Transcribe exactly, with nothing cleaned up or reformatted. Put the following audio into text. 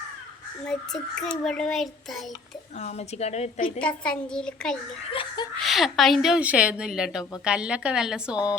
ഉമ്മച്ചിക്ക് ഇവിടെ വരുത്തായിട്ട്. ആ, അമ്മച്ചിക്കാട് വരുത്തായിട്ട്. പിത്തസഞ്ചിയിൽ കല്ല്. അതിന്റെ വിഷയമൊന്നും ഇല്ല കേട്ടോ. അപ്പോൾ കല്ലൊക്കെ നല്ല സോ.